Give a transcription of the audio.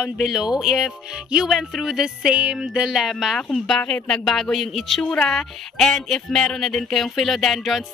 Below if you went through the same dilemma kung bakit nagbago yung itsura and if meron na din kayong philodendrons.